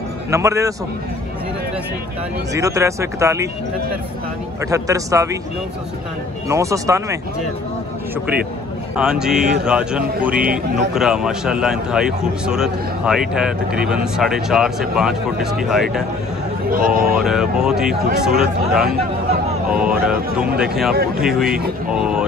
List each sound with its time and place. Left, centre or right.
0.3 s speech: centre
2.5 s speech: centre
4.6 s speech: centre
6.5 s speech: centre
8.9 s a man's voice: centre
16.6 s speech: right
17.2 s a man's voice: centre